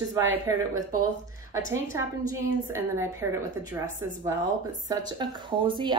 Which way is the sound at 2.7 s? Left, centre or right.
Centre.